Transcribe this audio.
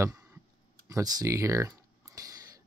Let's see here.